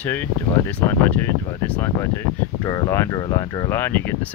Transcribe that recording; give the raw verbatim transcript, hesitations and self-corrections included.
two, divide this line by two, divide this line by two, draw a line, draw a line, draw a line, you get the